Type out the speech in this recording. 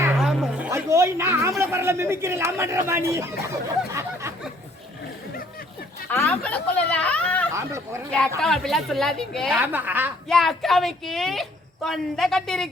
ஆமா. ஐயோ, நான் ஆம்பளை குரல மிமிக்கிறேன் ஆமான்றமா நீ? ஆம்பளை குரலா? ஆம்பளை குரல். என் அக்காவை அப்படிலாம் சொல்லாதீங்க. ஆமா. என் அக்காவுக்கு தொண்டை கட்டி.